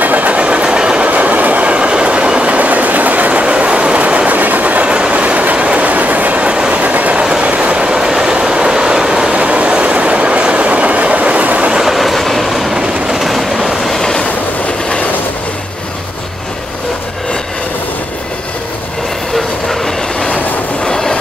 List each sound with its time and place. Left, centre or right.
0.0 s train: right
1.0 s train: right
2.4 s train: right
4.3 s train: right
4.8 s train: right
7.4 s vehicle: right
9.3 s train: right
11.8 s train: centre
12.7 s train: centre
13.2 s train: centre
20.8 s train: centre